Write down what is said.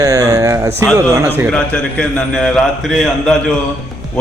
ಸಿಗೋದು ಹಣ ಸಿಗೋದು? ಗ್ರಾಚಾರಕ್ಕೆ ನನ್ನ ರಾತ್ರಿ ಅಂದಾಜು.